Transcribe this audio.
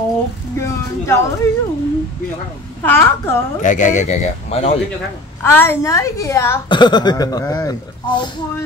Trời luôn. Phá cửa. Kìa kìa kìa kìa, mới nói gì? Ai nói gì à?